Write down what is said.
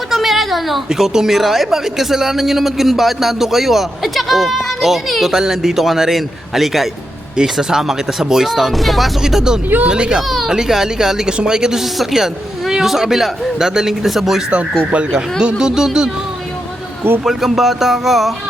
Tumira doon, no? Ikaw tumira. Eh, bakit kasalanan nyo naman kung bakit nandun kayo ah? At saka, ano yun eh? Total nandito ka na rin. Halika, isasama kita sa Boys Town. Papasok kita doon. Ayoko, Halika, halika, halika, halika. Sumakay ka doon sa sasakyan. Doon sa kabila. Dadaling kita sa Boys Town. Kupal ka. Doon, doon, doon, doon. Ayoko doon. Kupal kang bata ka ah.